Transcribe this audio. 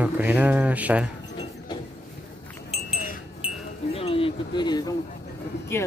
Cái này nó sai.